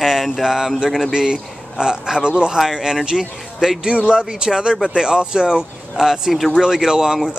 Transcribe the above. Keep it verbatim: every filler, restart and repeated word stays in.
And um, they're gonna be uh, have a little higher energy. They do love each other, but they also uh, seem to really get along with